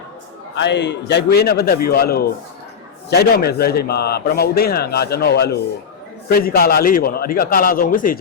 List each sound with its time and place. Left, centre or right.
0.5 s a man's voice: left